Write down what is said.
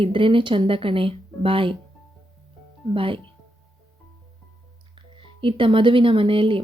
ಇದ್ರೇ ಚಂದ ಕಣೆ. ಬಾಯ್ ಬಾಯ್. ಇತ್ತ ಮಧುವಿನ ಮನೆಯಲ್ಲಿ.